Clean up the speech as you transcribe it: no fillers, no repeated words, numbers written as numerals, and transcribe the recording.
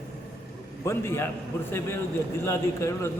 ಬಂದು ಪುರಸಭೆ ಜಿಲ್ಲಾಧಿಕಾರಿಗಳು.